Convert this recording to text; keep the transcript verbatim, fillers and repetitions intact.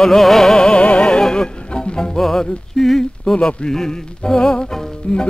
Marchito la vida.